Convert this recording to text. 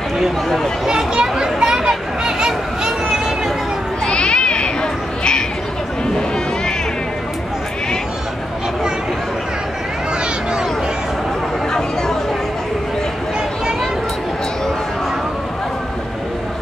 Me quiero montar en.